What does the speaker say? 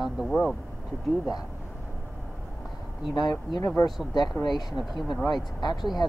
The world to do that. The Universal Declaration of Human Rights actually has